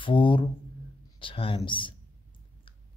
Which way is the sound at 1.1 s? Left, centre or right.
Left.